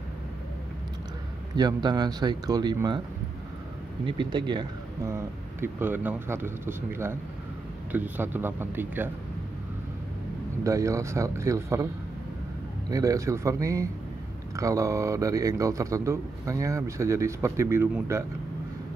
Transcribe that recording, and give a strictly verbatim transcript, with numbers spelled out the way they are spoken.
Jam tangan Seiko lima ini vintage ya, eh, tipe nol satu satu sembilan tujuh satu delapan tiga, dial silver. Ini dial silver nih kalau dari angle tertentu hanya bisa jadi seperti biru muda.